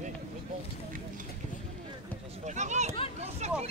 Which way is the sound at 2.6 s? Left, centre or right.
Right.